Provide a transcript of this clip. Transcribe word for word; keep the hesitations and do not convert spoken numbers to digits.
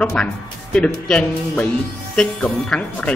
Rất mạnh khi được trang bị cái cụm thắng.